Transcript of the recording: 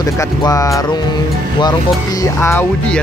Dekat warung kopi Audi ya.